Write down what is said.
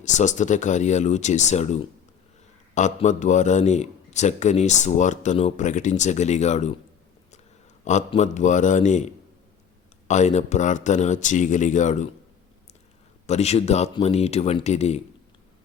స్వస్థత కార్యాలు చేశాడు. ఆత్మ ద్వారానే చక్కని సువార్తను ప్రకటించగలిగాడు. ఆత్మ ద్వారానే ఆయన ప్రార్థన చేయగలిగాడు. పరిశుద్ధాత్మ నీటి వంటిది.